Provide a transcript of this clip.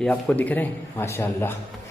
ये आपको दिख रहे हैं माशाअल्लाह।